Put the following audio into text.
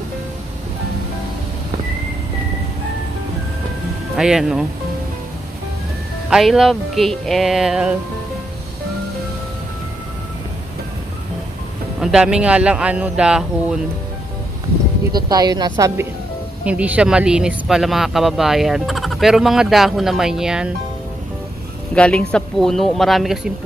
Ayan, oh. I love KL. Ang dami nga lang ano dahon. Dito tayo nasabi, hindi siya malinis pala mga kababayan. Pero mga dahon naman yan. Galing sa puno. Marami kasing